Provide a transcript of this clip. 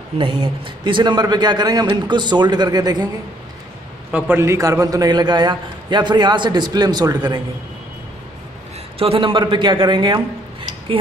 नहीं है। तीसरे नंबर पे क्या करेंगे, हम इनको सोल्ड करके देखेंगे प्रॉपरली कार्बन तो नहीं लगाया, या फिर यहाँ से डिस्प्ले हम सोल्ड करेंगे। चौथे नंबर पे क्या करेंगे हम कि